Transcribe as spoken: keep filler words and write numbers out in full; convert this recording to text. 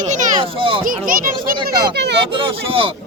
ষোলোশো, সতেরোশো টাকা, সতেরোশো।